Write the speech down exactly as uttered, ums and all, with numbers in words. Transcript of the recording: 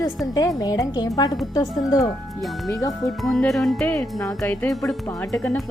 చూస్తుంటే మేడంకి ఏం పాట గుర్తొస్తుందో. యమ్మీగా ఫుడ్ ముందర ఉంటే నాకైతే ఇప్పుడు పాట కన్నా.